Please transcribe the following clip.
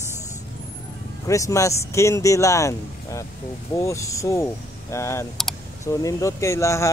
Christmas Candy Land, Tobusu. Yan. So nindot kay laha.